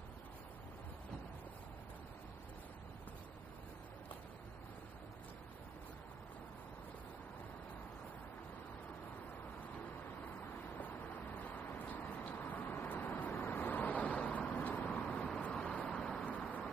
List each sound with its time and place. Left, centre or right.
10.8 s vehicle: left
15.0 s vehicle: centre